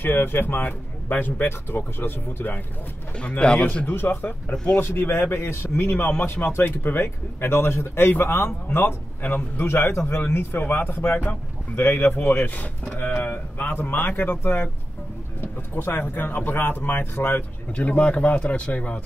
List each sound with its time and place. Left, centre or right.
0.0 s speech: left
2.0 s speech: left
3.2 s speech: left
3.8 s speech: left
5.3 s speech: left
9.7 s speech: left
13.3 s speech: left
17.7 s speech: left